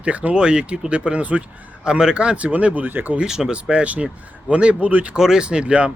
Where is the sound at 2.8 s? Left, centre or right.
Right.